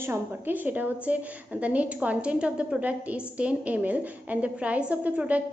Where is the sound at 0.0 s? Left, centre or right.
Right.